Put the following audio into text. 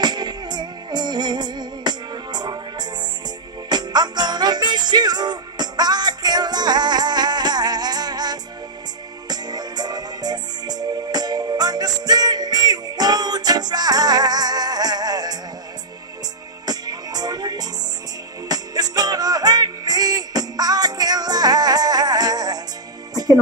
I'm gonna miss you. I can't lie. Understand me, won't you try? It's gonna hurt me. I can't lie. I can.